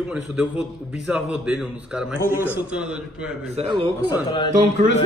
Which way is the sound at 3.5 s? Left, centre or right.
Right.